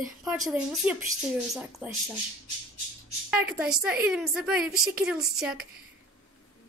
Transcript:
Parçalarımızı yapıştırıyoruz arkadaşlar. Arkadaşlar, elimize böyle bir şekil alışacak.